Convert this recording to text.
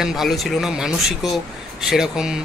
ভালো ছিল না, মানসিকও সেরকম।